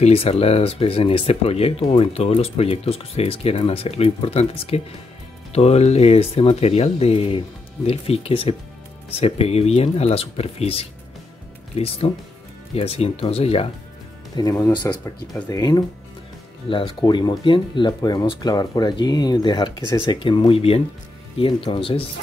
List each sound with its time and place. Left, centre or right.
0.0 s speech: left